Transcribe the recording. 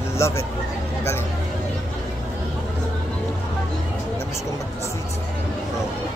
Love it. Galing. Namiss ko mag-sweets. Bro.